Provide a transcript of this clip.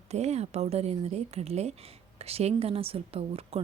ಆ ಪೌಡರ್ ಏನಂದರೆ ಕಡಲೆ ಶೇಂಗಾನ ಸ್ವಲ್ಪ ಹುರ್ಕೊಂಡು.